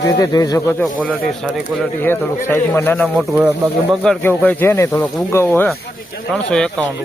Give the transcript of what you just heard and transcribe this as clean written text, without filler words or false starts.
રીતે જોઈ શકો છો, ક્વોલિટી સારી ક્વોલિટી છે. થોડુંક સાઈઝમાં નાના મોટું હોય, બાકી બગાડ કે એવું કંઈ છે નહીં. થોડોક ઉગાવો છે. 351.